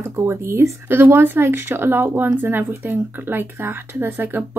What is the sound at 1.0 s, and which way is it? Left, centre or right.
Speech, right.